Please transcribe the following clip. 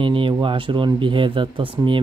22 بهذا التصميم.